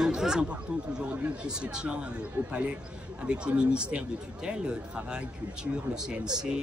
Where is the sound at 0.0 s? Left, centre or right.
Centre.